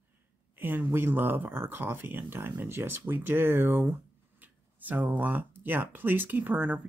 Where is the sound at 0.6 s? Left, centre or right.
Right.